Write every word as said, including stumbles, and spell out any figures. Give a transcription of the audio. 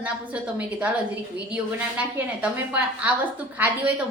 ના પૂછો. તો મેં કીધું હાલો જરીક વિડીયો બનાવી નાખીએ ને તમે પણ આ વસ્તુ ખાધી હોય તો.